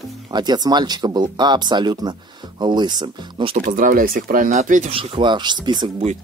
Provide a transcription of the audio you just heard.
Отец мальчика был абсолютно лысым. Ну что, поздравляю всех правильно ответивших. Ваш список будет.